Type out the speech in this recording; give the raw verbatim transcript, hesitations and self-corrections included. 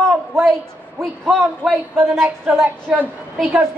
Can't wait. We can't wait for the next election because.